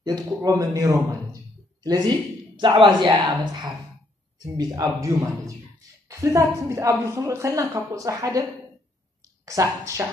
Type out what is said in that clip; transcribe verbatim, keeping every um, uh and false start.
የጥቅዕዎምን ነይሮም ማለት እዩ። ስለዚ ብዛዕባ እዚኣ እያ መፅሓፍ ትንቢት ኣብድዩ ማለት እዩ። ክፍልታት ትንቢት ኣብድዩ ክንርኢ ከለና ካብ ቁፅሪ ሓደ ክሳዕ።